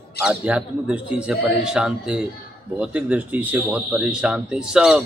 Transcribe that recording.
आध्यात्मिक दृष्टि से परेशान थे, भौतिक दृष्टि से बहुत परेशान थे, सब।